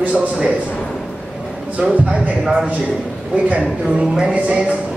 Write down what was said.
Resourceless. Through Thai technology, we can do many things.